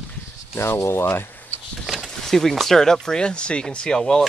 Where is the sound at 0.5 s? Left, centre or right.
Left.